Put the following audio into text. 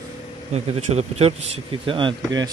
Так, это что-то потертости какие-то. А, это грязь.